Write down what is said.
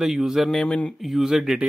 The username in user detail.